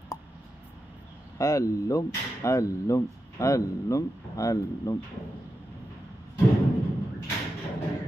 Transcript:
Hallum, hallum, hallum, hallum.